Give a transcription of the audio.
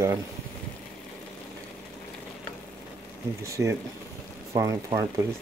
Done. You can see it falling apart, but it's